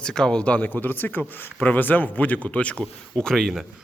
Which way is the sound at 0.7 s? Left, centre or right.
Left.